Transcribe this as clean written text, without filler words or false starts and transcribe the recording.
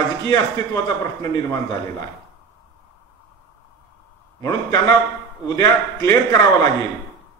राजकीय अस्तित्वाचा प्रश्न निर्माण झालेला आहे. म्हणून त्यांना उद्या क्लिअर करावं लागेल.